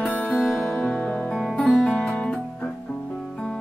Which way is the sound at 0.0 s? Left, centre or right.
Left.